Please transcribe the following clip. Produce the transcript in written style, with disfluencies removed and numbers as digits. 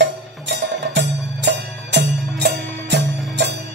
(no speech)